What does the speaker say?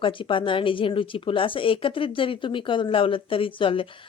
पानं आणि झेंडूची फुलं असं एकत्रित जरी तुम्ही करून लावलं तरी चालेल.